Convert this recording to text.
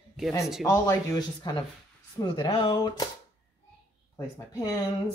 And all I do is just kind of smooth it out, place my pins.